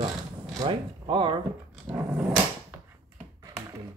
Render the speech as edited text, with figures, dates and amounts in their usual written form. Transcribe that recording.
Right? Or you can